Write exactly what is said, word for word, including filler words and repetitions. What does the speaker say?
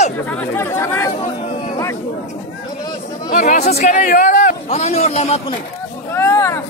راسس کرے یورٕ۔